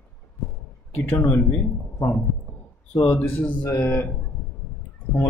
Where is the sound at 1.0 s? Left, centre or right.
Left.